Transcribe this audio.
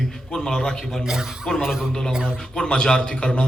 कोण मला राखी बांधणार, कोण मला गंध लावणार, कोण माझी आरती करणार?